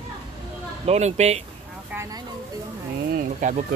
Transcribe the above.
ໂລໜຶ່ງເປະ. ເອົາກາຍໜ້ອຍໜຶ່ງຕື່ມໃຫ້. ໂອກາດບໍ່ເກີ